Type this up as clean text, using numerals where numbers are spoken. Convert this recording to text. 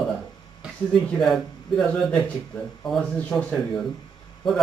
Da sizinkiler biraz ördek çıktı ama sizi çok seviyorum. Fakat